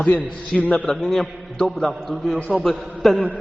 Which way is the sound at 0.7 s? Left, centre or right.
Centre.